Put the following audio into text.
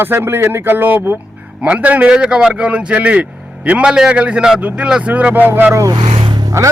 Assembly ఎన్నికల్లో మంత్రి నియోజకవర్గం నుంచి వెళ్ళి ఎమ్మెల్యే గెలిచిన దుద్దిళ్ల శ్రీధరబాబు గారు.